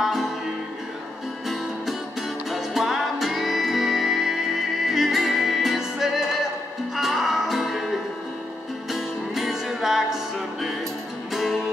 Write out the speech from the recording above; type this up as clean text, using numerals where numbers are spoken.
Yeah. That's why I'm easy, oh yeah. Easy like Sunday.